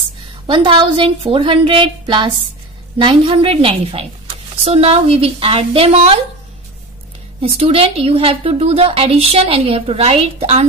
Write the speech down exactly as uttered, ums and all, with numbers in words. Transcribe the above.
one thousand four hundred plus nine hundred ninety-five. So now we will add them all. Student, you have to do the addition and you have to write the answer.